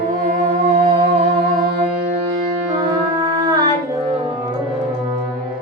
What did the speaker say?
আলো।